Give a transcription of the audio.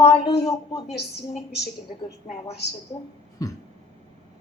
Varlığı yokluğu bir silinik bir şekilde gözükmeye başladı.